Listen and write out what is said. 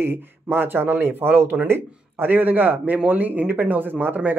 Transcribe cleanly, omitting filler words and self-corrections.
మా ఛానల్ని ఫాలో అవుతుండండి. అదేవిధంగా మేము only independent houses మాత్రమే.